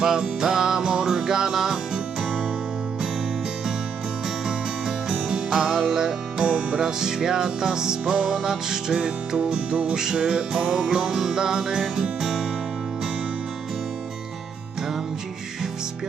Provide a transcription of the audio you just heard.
Fata Morgana. Ale obraz świata z ponad szczytu duszy oglądany. Tam dziś.